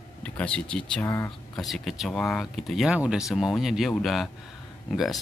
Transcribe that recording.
Dikasih cicak, kasih kecoa gitu ya, udah semaunya dia, udah nggak.